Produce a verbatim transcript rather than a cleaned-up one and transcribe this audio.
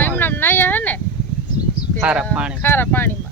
એમનામ નાયા હે ને તે ખારા પાણી. ખારા પાણીમાં.